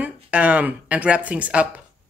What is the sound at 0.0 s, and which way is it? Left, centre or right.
Speech, right.